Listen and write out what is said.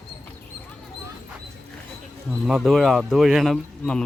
നമ്മളതുവഴിയാണ് നമ്മൾ.